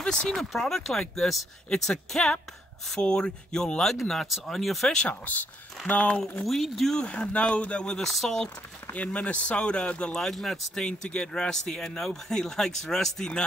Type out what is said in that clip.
Ever seen a product like this? It's a cap for your lug nuts on your Fishhouse. Now, we do know that with the salt in Minnesota, the lug nuts tend to get rusty, and nobody likes rusty nuts.